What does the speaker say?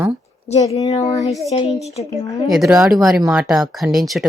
జనులను హెచ్చరించుటకును, ఎదురాడు వారి మాట ఖండించుట.